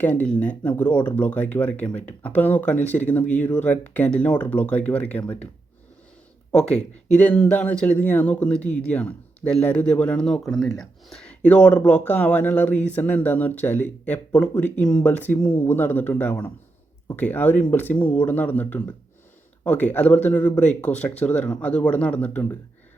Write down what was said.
ക്യാൻഡിലിനെ നമുക്കൊരു ഓർഡർ ബ്ലോക്കാക്കി വരയ്ക്കാൻ പറ്റും. അപ്പോൾ നോക്കുകയാണെങ്കിൽ ശരിക്കും നമുക്ക് ഈ ഒരു റെഡ് ക്യാൻഡിലിനെ ഓർഡർ ബ്ലോക്കാക്കി വരയ്ക്കാൻ പറ്റും. ഓക്കെ, ഇതെന്താണെന്ന് വെച്ചാൽ ഇത് ഞാൻ നോക്കുന്ന രീതിയാണ്. ഇതെല്ലാവരും ഇതേപോലെയാണ് നോക്കണമെന്നില്ല. ഇത് ഓർഡർ ബ്ലോക്ക് ആവാനുള്ള റീസൺ എന്താണെന്ന് വെച്ചാൽ എപ്പോഴും ഒരു ഇമ്പൾസീവ് മൂവ് നടന്നിട്ടുണ്ടാവണം. ഓക്കെ, ആ ഒരു ഇമ്പൾസീവ് മൂവ് ഇവിടെ നടന്നിട്ടുണ്ട്. ഓക്കെ, അതുപോലെ തന്നെ ഒരു break of structure തരണം, അത് ഇവിടെ നടന്നിട്ടുണ്ട്.